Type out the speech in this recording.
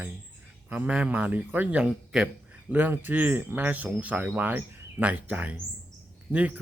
พระแม่มารีก็ยังเก็บเรื่องที่แม่สงสัยไว้ในใจ นี่